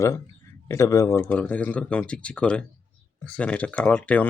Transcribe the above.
এটা ব্যবহার করবে। দেখেন তো কেমন চিকচিক করে, দেখছেন? এটা কালারটাই।